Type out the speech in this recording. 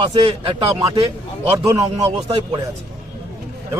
পাশে একটা মাঠে অর্ধনগ্ন অবস্থায় পড়ে আছে।